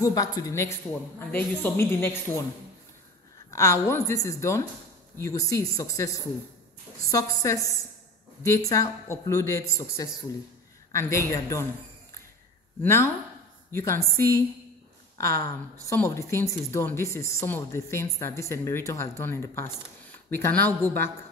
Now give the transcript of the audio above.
Go back to the next one, and then you submit the next one. Once this is done, you will see it's successful. Success, data uploaded successfully, and then you are done. Now you can see some of the things he's done. This is some of the things that this enumerator has done in the past. We can now go back.